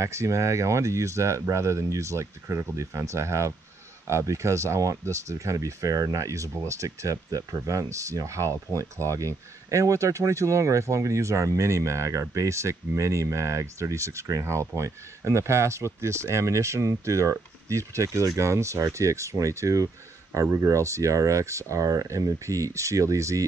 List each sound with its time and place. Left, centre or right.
0.0 s speech: right